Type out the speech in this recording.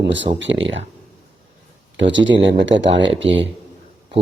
မဆုံးဖြစ်နေတာ။ဒေါ်ကြီးတင်လည်းမသက်သာတဲ့အပြင်။